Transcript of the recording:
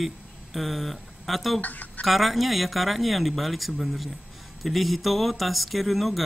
atau karanya ya, karanya yang dibalik sebenarnya. Jadi hito o tasukeru no ga.